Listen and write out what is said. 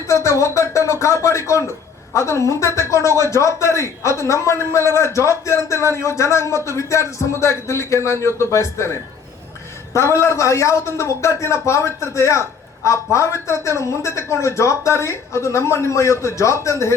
ಒಗ್ಗಟ್ಟನ್ನು ಕಾಪಾಡಿಕೊಂಡು ಅದನ್ನು ಮುಂದೆ ತಕೊಂಡು ಹೋಗುವ ಜವಾಬ್ದಾರಿ ಅದು ನಮ್ಮ ನಿಮ್ಮೆಲ್ಲರ ಜವಾಬ್ದಾರಿ ಅಂತ ನಾನು ಯುವ ಜನಾಂಗ ಮತ್ತು ವಿದ್ಯಾರ್ಥಿ ಸಮುದಾಯಕ್ಕೆ ತಿಳಿಲಿಕ್ಕೆ ನಾನು ಇವತ್ತು ಬಯಸ್ತೇನೆ. ತಾವೆಲ್ಲರಿಗೂ ಯಾವುದೊಂದು ಒಗ್ಗಟ್ಟಿನ ಪಾವಿತ್ರ್ಯತೆಯ ಆ ಪಾವಿತ್ರ್ಯತೆಯನ್ನು ಮುಂದೆ ತಕೊಂಡು ಹೋಗುವ ಜವಾಬ್ದಾರಿ ಅದು ನಮ್ಮ ನಿಮ್ಮ ಇವತ್ತು ಜವಾಬ್ದಾರಿ ಅಂತ ಹೇಳಿ.